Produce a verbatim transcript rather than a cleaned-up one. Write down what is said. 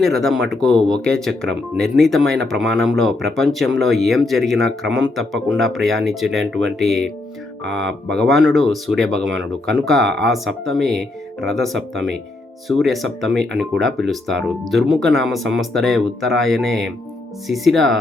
రథం మటుకు ఒకే చక్రం. నిర్ణీతమైన ప్రమాణంలో ప్రపంచంలో ఏం జరిగినా క్రమం తప్పకుండా ప్రయాణించేటటువంటి ఆ భగవానుడు సూర్య భగవానుడు. కనుక ఆ సప్తమి రథ సప్తమి, సూర్య సప్తమి అని కూడా పిలుస్తారు. దుర్ముఖ నామ సంవత్సరే ఉత్తరాయణే శిశిర.